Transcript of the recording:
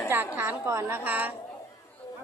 จากฐานก่อนนะคะ